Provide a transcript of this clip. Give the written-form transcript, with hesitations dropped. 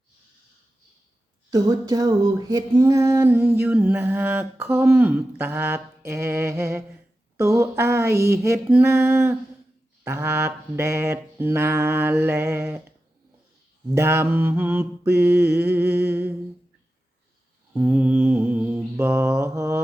โตเจ้าเฮ็ดงานอยู่หน้าคอมตากแอร์ โตอ้ายเฮ็ดนาตากแดดหน้าแล ดำปื้อ ฮู้บ่